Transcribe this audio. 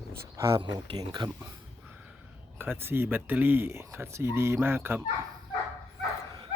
สภาพหัวเก๋งครับ คัสซีแบตเตอรี่คัสซีดีมากครับ